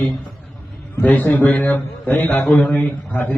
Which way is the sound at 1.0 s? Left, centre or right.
Left.